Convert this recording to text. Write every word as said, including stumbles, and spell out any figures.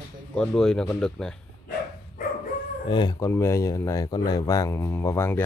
Con đuôi là con đực này. Ê, con mè này, con này vàng và vàng đẹp.